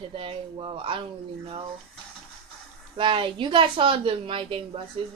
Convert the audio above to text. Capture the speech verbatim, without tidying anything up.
Today, well, I don't really know. Like, you guys saw the My Dave Buster's.